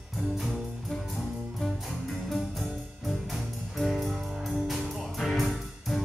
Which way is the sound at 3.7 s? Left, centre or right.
Centre.